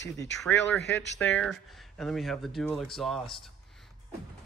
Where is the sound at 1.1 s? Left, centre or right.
Centre.